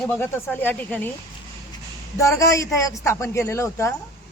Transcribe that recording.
हे बघत असाल, या ठिकाणी दर्गा इथे एक स्थापन केलेला होता.